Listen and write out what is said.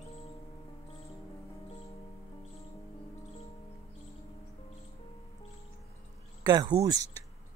Gehust.